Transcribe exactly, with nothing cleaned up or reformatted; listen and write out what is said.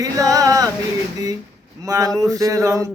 বিধি মানুষের।